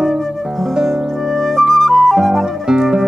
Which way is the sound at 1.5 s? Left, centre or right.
Centre.